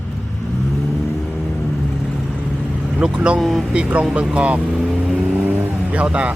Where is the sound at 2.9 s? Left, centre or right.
Centre.